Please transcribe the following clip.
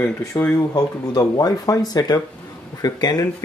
Going to show you how to do the Wi-Fi setup of your Canon.